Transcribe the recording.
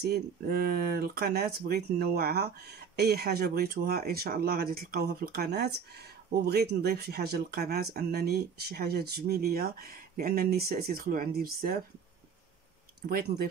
القناة بغيت ننوعها، اي حاجة بغيتوها ان شاء الله غادي تلقاوها في القناة. وبغيت نضيف شي حاجة للقناة، انني شي حاجة تجميليه، لأن النساء تيدخلوا عندي بزاف، بغيت نضيف.